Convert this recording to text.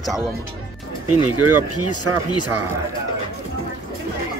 酒咁。Benny 叫呢個 pizza pizza。